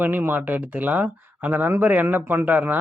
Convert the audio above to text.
பண்ணி மாட்டை எடுத்துக்கலாம். அந்த நண்பர் என்ன பண்ணுறாருன்னா,